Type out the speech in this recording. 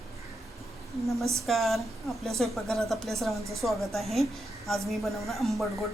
नमस्कार, आपल्या स्वयंपाकघरात आपल्या सर्वांचं स्वागत आहे. आज मी बनवणार आंबटगोड.